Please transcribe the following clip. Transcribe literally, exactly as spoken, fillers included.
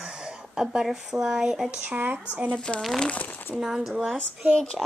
a butterfly, a cat, and a bone. And on the last page,